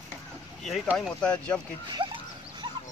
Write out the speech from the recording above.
यही टाइम होता है जब कि।